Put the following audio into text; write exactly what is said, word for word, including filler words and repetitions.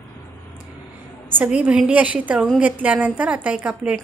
सगळी भेंडी अशी तळून घेतल्यानंतर आता एका प्लेट.